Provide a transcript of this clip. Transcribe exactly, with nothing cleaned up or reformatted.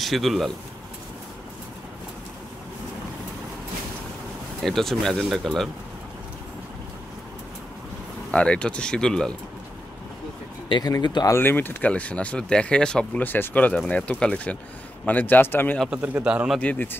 সিঁদুর লাল, এটা হচ্ছে ম্যাজেন্ডা কালার, আর এটা হচ্ছে সিঁদুর লাল। এখানে কিন্তু আনলিমিটেড কালেকশন, আসলে দেখাইয়া সবগুলো শেষ করা যাবে না, এত কালেকশন। মানে জাস্ট আমি আপনাদেরকে ধারণা দিয়ে দিচ্ছি।